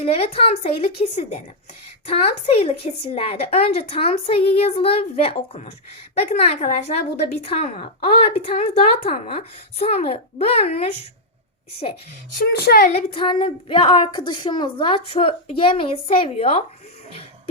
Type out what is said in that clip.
Ve tam sayılı kesir denir. Tam sayılı kesirlerde önce tam sayı yazılır ve okunur. Bakın arkadaşlar, burada bir tam var. Aa, bir tane daha tam var. Sonra bölmüş şey. Şimdi şöyle bir tane bir arkadaşımız var. Yemeği seviyor.